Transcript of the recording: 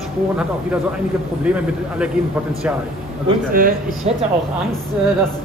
Sporen hat auch wieder so einige Probleme mit allergenem Potenzial. Also und ich hätte auch Angst, dass